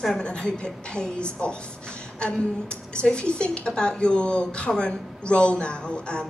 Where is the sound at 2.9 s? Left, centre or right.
Centre.